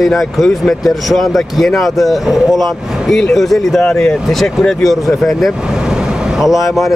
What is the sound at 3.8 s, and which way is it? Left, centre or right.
Speech, centre.